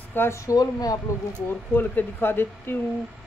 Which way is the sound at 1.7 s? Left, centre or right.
Left.